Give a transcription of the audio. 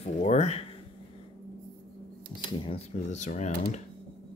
For, let's see here, let's move this around.